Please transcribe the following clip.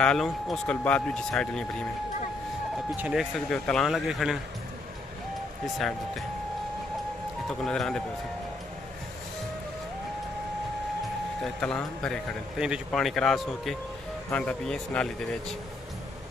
लूँ, उस कोल बाद दूजी साइड नहीं भरी मैं। तो पीछे देख सकते हो तलां लगे खड़े न इस साइड उत्ते, इत्थों को नजर आंदे पे ते तलां भरे खड़े न। ते इंदे च पानी क्रॉस होके आंदा पई इस नाली दे विच।